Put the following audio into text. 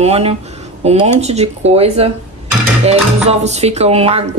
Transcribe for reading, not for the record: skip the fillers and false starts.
Um monte de coisa. E aí os ovos ficam